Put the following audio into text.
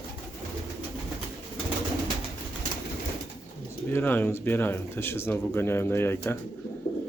Zbierają, zbierają. Te się znowu ganiają na jajkach.